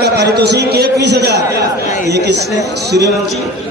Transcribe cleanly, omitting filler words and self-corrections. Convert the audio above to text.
पारितोषिक 21,000। ये किसने? सूर्यवंशी।